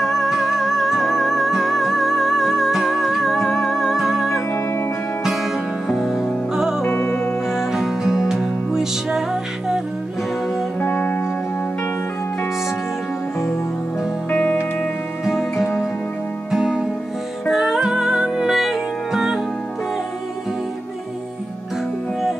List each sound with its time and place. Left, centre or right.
0.0 s music: centre
6.8 s music: left
7.4 s music: centre
10.8 s music: left
14.3 s music: left
16.4 s music: centre